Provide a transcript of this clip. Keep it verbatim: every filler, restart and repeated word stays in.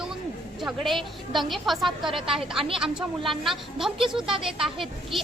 येऊन झगडे, दंगे फसाद करत आहेत आणि आमच्या मुलांना धमकीसुद्धा देत आहेत की.